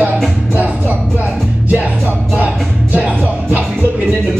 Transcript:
Let's talk about it. Just talk about it. Just talk. I be looking in the